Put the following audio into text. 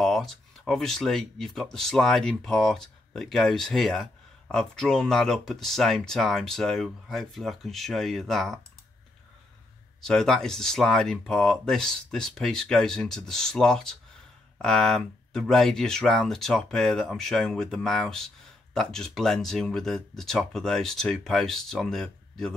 Obviously you've got the sliding part that goes here. I've drawn that up at the same time, so hopefully I can show you that. So that is the sliding part. This piece goes into the slot. The radius round the top here that I'm showing with the mouse, that just blends in with the top of those two posts on the other.